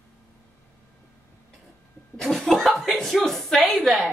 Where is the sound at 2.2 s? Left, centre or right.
Centre.